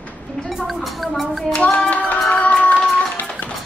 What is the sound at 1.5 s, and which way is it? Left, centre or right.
Music, left.